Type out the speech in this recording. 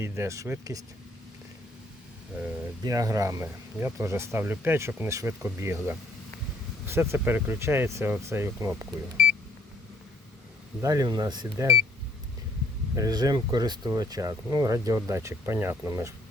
Йде швидкість діаграми. Я теж ставлю 5, щоб не швидко бігла. Все це переключається оцею кнопкою. Далі у нас йде режим користувача. Ну, радіодатчик, понятно, ми ж.